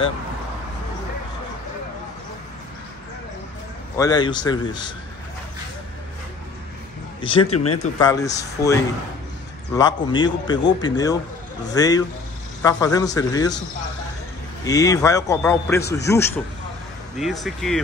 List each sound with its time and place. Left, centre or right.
4.0 s a man's voice: centre
7.2 s speech: centre
7.5 s speech: left
8.0 s a man's voice: centre
14.6 s a man's voice: centre